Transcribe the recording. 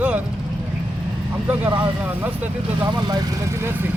जर आमचं घर नसतं तिथं तर आम्हाला लाईट बिलं दिली असती.